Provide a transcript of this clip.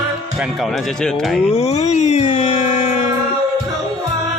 แฟนเก่าน่าจะชื่อไก่ อุ้ย